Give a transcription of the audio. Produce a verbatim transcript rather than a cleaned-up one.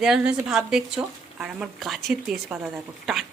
ভাত দেখছো, আর আমার গাছের তেজপাতা দেখো, টাট।